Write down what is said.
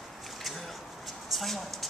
Girl, it's fine.